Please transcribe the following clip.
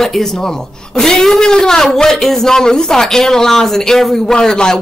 What is normal? You be looking like, what is normal? You start analyzing every word, like,